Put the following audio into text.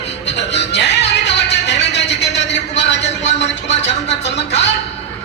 Jai Amitabh Bachchan, Dharmendra, Jitendra, Dilip Kumar, Rajendra Kumar, Manoj Kumar, Shahrukh Khan, Salman Khan.